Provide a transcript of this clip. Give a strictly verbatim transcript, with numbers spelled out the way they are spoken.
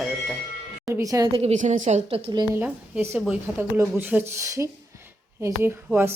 চাদরটা বিছানা থেকে বিছানার চাদরটা তুলে নিলাম, এসে বই খাতাগুলো গুছোচ্ছি। এই যে ওয়াশ।